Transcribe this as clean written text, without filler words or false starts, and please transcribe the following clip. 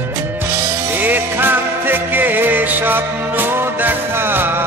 এখান থেকে স্বপ্ন দেখা।